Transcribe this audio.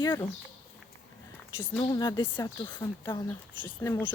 Чи знову на 10-ту фонтана? Щось не можу.